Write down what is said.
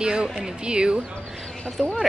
And view of the water.